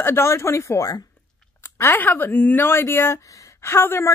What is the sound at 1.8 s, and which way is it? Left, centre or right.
A woman's voice, left.